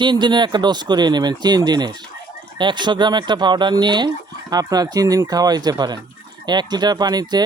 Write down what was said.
3 দিনের একটা ডোজ করিয়ে নেবেন। 3 দিনের 100 গ্রাম একটা পাউডার নিয়ে আপনারা 3 দিন খাওয়াইতে পারেন। 1 লিটার পানিতে।